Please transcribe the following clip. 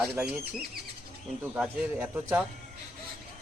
গাছ লাগিয়েছি, কিন্তু গাছের এত চাপ।